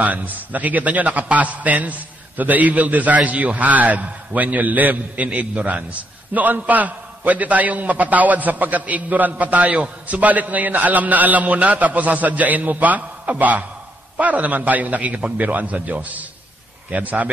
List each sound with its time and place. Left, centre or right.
0.0 s a man's voice: right